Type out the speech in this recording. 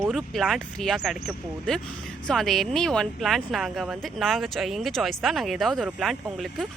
ஒரு பிளான்ட் ஃப்ரீயாக கிடைக்க போகுது. ஸோ அந்த any one plant நாங்கள் எங்கள் சாய்ஸ் தான், நாங்கள் ஏதாவது ஒரு பிளான்ட் உங்களுக்கு.